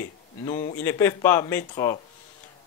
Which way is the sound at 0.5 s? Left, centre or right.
Left.